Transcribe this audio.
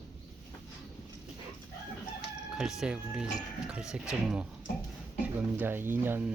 갈색, 우리 갈색 종모 지금 이제 2년.